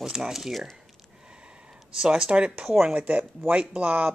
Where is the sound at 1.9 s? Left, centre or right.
Centre.